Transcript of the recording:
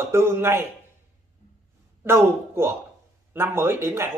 Từ ngày đầu của năm mới đến ngày hôm.